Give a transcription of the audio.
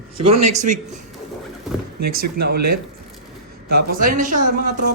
Siguro next week. Next week na ulit. Tapos ayun na siya, mga tropa.